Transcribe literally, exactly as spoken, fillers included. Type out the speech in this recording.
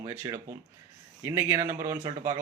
முயற்சி எடுப்போம். இன்றைக்கி என்ன நம்பர் ஒன்னு சொல்லிட்டு பார்க்கலாம்.